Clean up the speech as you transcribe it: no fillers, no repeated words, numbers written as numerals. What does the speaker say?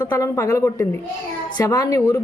తలను పగలగొట్టింది. శవాన్ని ఊరు.